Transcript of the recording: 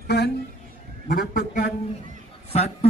Merupakan satu.